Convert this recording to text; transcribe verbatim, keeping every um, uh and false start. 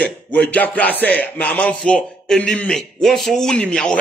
Wadwa koraa sɛ amanfoɔ anim me, wɔn nso wonim a.